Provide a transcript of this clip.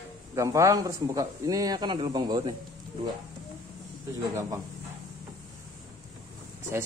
Gampang. Terus buka ini kan ada lubang baut nih, dua, itu juga gampang. Saya